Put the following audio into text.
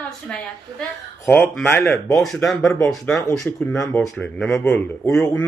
Olishmayapti-da. Xo'p, mayli, boshidan, bir boshidan o'sha kundan boshlang. Nima bo'ldi? U yo'q, undan.